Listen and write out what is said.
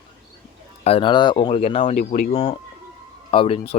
அதனால் உங்களுக்கு என்ன வண்டி பிடிக்கும் அப்படின்னு சொல்லி.